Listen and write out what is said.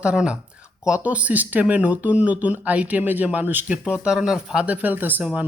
প্রতারণা কত সিস্টেমে নতুন নতুন আইটেমে যে মানুষকে প্রতারণার ফাঁদে ফেলতেছে।